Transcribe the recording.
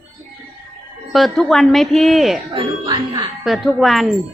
เปิดทุกวันไหมพี่ เปิดทุกวันค่ะ เปิดทุกวัน